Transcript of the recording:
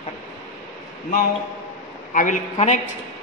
Now I will connect.